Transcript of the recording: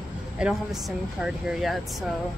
I don't have a SIM card here yet, so.